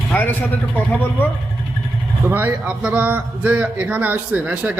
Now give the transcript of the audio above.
ভাইয়ের সাথে একটু কথা বলবো। তো ভাই, আপনারা যে এখানে আসছেন, এসে।